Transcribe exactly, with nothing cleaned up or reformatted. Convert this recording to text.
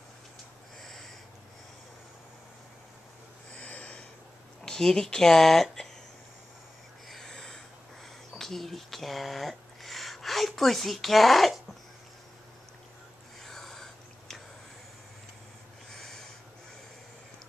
Kitty cat. Kitty cat. Hi, pussy cat.